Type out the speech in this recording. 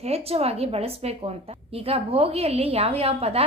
ಯಥೇಚ್ಛವಾಗಿ ಬಳಸಬೇಕು ಅಂತ. ಈಗ ಭೋಗಿಯಲ್ಲಿ ಯಾವ ಯಾವ ಪದಾರ್ಥ.